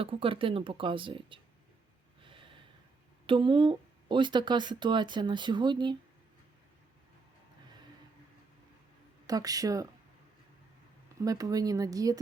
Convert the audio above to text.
Таку картину показують. Тому ось така ситуація на сьогодні. Так що ми повинні надіятися.